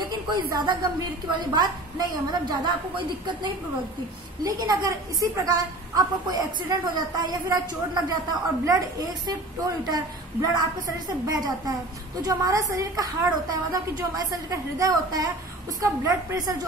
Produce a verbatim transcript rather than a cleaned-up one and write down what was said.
लेकिन कोई ज्यादा गंभीर की वाली बात नहीं है, मतलब ज्यादा आपको कोई दिक्कत नहीं होती। लेकिन अगर इसी प्रकार आपका कोई एक्सीडेंट हो जाता है या फिर आप चोट लग जाता है और ब्लड एक से दो लीटर ब्लड आपके शरीर से बह जाता है, तो जो हमारा शरीर का हार्ट होता है, मतलब कि जो हमारे शरीर का हृदय होता है, उसका ब्लड प्रेशर जो।